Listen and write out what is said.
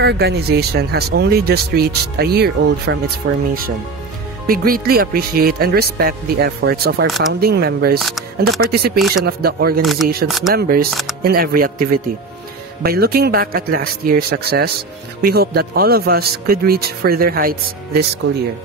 Organization has only just reached a year old from its formation. We greatly appreciate and respect the efforts of our founding members and the participation of the organization's members in every activity. By looking back at last year's success, we hope that all of us could reach further heights this school year.